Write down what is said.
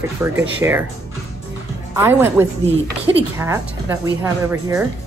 For a good share. I went with the kitty cat that we have over here.